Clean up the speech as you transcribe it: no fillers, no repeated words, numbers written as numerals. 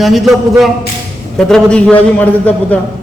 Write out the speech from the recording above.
सांगितलं पुतळा, छत्रपती शिवाजी महाराजांचा पुतळा.